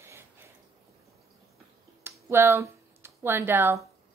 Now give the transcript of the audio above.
Well, Wendell,